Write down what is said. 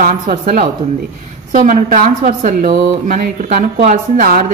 Transversal అవుతుంది. So మనకు ట్రాన్స్వర్సల్లో మనం ఇక్కడ కనుక్కోవాల్సింది ఆర్.